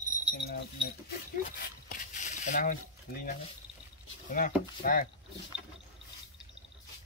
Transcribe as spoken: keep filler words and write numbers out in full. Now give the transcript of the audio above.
Nào, nào thôi, ly nào. Nào, đây.